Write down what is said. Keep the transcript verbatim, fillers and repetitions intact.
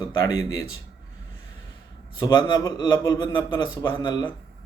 তাড়িয়ে দিয়েছে। সুবহানাল্লাহ বলবেন না আপনারা? সুবহানাল্লাহ।